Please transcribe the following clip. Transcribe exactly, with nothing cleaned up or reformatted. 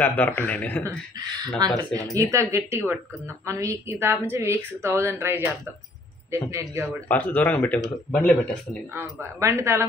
దొరకను నేను. నా పర్సు ఈత గట్టిగా పట్టుకుందాం మనం. ఈ ఈ తాప నుంచి weeks thousand try చేద్దాం డెఫినెట్ గా కూడా. పర్సు దూరంగా పెట్టే, బండిలో పెట్టేస్తాను నేను. ఆ, బ- బండి తాళం.